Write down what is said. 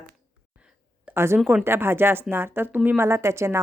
अजून कोणत्या भाज्या असणार तर तुम्ही मला त्याचे नाव.